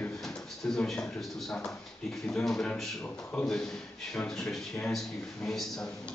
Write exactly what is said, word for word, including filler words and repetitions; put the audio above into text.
Wstydzą się Chrystusa, likwidują wręcz obchody świąt chrześcijańskich w miejsca.